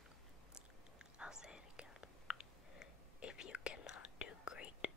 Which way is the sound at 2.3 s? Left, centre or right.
Left.